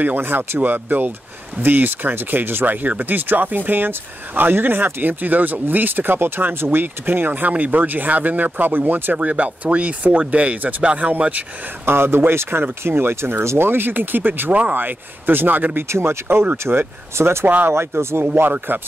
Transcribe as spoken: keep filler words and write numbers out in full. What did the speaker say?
On how to uh, build these kinds of cages right here. But these dropping pans, uh, you're gonna have to empty those at least a couple of times a week, depending on how many birds you have in there, probably once every about three, four days. That's about how much uh, the waste kind of accumulates in there. As long as you can keep it dry, there's not gonna be too much odor to it. So that's why I like those little water cups.